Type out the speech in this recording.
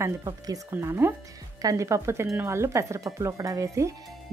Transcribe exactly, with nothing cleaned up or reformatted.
కందిపప్పు తీసుకున్నాను. కందిపప్పు తిన్న వాళ్ళు పెసరపప్పులో కూడా వేసి.